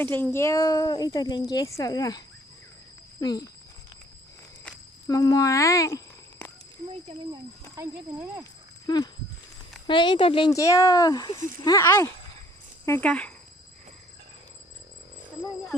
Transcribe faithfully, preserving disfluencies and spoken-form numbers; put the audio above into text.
Lên dễ, ít tôi lên dễ sợ rồi. Nè. Mò mò ấy. Ê, tôi lên dễ. Hả ai? Cái cái.